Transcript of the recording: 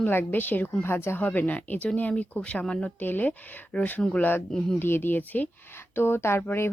লাগবে সেরকম ভাজা হবে না, এজন্যই আমি খুব সামান্য তেলে রসুনগুলা দিয়ে দিয়েছি। তো তারপরে।